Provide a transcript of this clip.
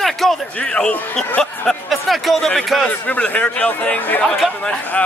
Not go there. Oh. Let's not go there because... Remember the hair gel thing? You know what happened last?